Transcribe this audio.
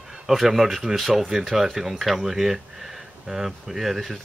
Obviously I'm not just going to solve the entire thing on camera here, but yeah, this is